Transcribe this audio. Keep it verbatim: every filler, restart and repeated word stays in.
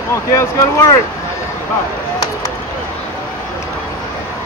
Come on, kid, let's go to work. Come.